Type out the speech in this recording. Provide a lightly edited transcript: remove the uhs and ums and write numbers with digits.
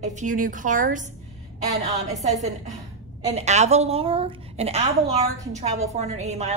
A few new cars, and it says an Avalar can travel 480 miles.